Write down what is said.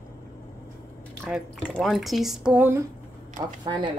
Add 1 teaspoon of vanilla.